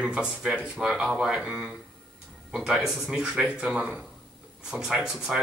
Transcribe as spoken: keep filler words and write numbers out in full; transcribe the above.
Was werde ich mal arbeiten? Und da ist es nicht schlecht, wenn man von Zeit zu Zeit